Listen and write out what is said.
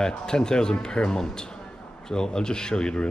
10,000 per month. So I'll just show you the room.